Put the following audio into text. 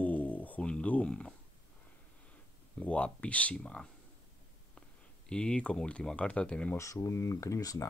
Houndoom. Guapísima. Y como última carta tenemos un Grimsnack.